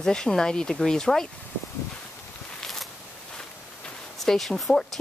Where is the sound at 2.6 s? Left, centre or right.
Centre.